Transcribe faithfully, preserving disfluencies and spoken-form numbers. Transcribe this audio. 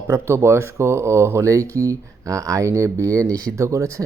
অপ্রাপ্ত বয়স্ক হলেই কি আইনে বিয়ে নিষিদ্ধ করেছে?